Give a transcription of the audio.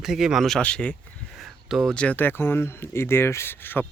থেকে মানুষ আসে। তো যেহেতু এখন ঈদের সব।